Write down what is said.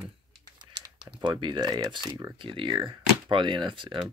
That'd probably be the AFC Rookie of the Year. Probably the NFC.